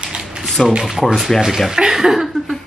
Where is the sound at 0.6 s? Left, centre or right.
Centre.